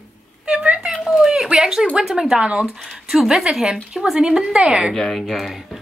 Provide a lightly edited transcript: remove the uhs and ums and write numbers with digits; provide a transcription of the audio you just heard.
The birthday boy. We actually went to McDonald's to visit him. He wasn't even there. Yeah.